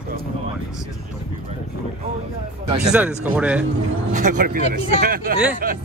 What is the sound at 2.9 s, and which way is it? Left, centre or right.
Speech, centre.